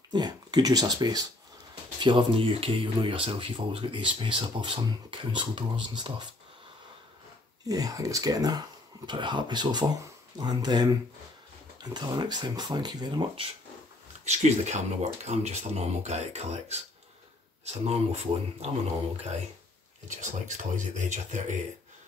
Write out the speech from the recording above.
Yeah, good use of space. If you live in the UK, you'll know yourself, you've always got these space above some council doors and stuff. Yeah, I think it's getting there. I'm pretty happy so far. And until the next time, thank you very much. Excuse the camera work, I'm just a normal guy that collects. It's a normal phone, I'm a normal guy. It just likes toys at the age of 38.